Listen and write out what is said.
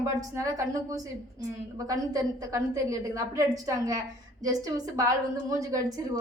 அடிச்சதுனால கண்ணு கூசி, கண்ணு தெரியல, அப்படியே அடிச்சிட்டாங்க. ஜஸ்ட் மிஸ், பால் வந்து மூஞ்சிக்கு அடிச்சிருவோம்.